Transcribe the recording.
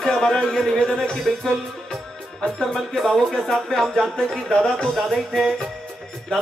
से हमारा ये निवेदन है कि बिल्कुल अंतर्मन के भावों के साथ में हम जानते हैं कि दादा तो दादा ही थे।